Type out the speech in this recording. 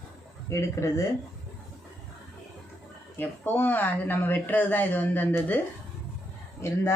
எடுக்கிறது. எப்பவும் நம்ம வெட்டுறது தான் இது வந்து அந்த இது இருந்தால்.